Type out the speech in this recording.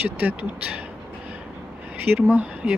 Бачите, тут фірма,